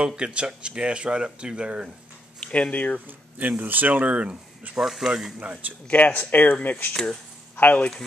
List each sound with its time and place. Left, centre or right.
0.0 s speech: centre
2.4 s speech: left
3.1 s speech: right
4.7 s speech: centre
5.4 s speech: right
5.9 s speech: left
6.9 s speech: centre
7.5 s speech: left